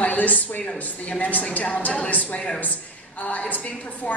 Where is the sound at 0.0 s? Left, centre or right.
Left.